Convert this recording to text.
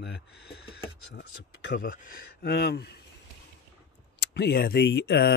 There, so that's a cover. Yeah, the